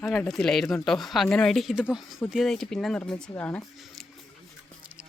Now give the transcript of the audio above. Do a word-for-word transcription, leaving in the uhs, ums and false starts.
ആ ഘട്ടത്തിലായിരുന്നു കേട്ടോ അംഗനവാടി. ഇതിപ്പോൾ പുതിയതായിട്ട് പിന്നെ നിർമ്മിച്ചതാണ്.